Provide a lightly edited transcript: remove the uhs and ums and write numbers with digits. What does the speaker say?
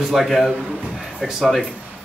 It's like a exotic.